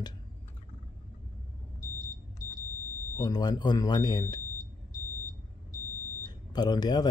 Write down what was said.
On one end, but on the other